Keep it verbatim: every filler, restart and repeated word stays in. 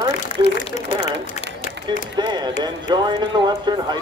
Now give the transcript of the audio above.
Current students and parents to stand and join in the Western High.